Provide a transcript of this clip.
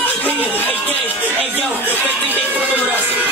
Hey, gang, hey yo, they think they fucking with us.